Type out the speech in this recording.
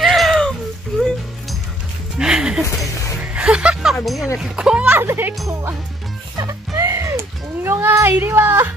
아, 몽룡이 그만해, 그만. 몽룡아, 이리 와.